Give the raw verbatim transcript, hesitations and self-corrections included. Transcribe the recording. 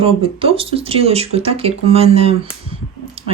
Робить товсту стрілочку, так як у мене.